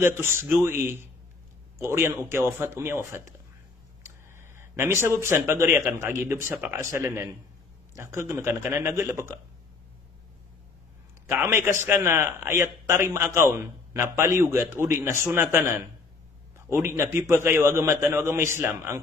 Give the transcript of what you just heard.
100 gawii ko oriyan o kiyawafat o miyawafat. Na misabap san pagari akn, kagiya da bs a pakaasal anan, na kagn ka na galbk ka. Ka amay ka ska na aya tarimaa ka on na paliyogat, odi na sonat anan, odi na pipakay o agama tano a agama Islam,